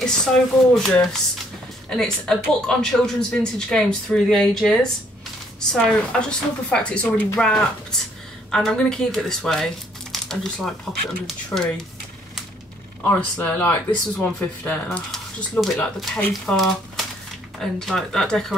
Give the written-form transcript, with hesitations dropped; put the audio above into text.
It's so gorgeous. And it's a book on children's vintage games through the ages. So I just love the fact it's already wrapped, and I'm going to keep it this way and just like pop it under the tree. Honestly, like this was 1.50 and I just love it, like the paper and like that decoration.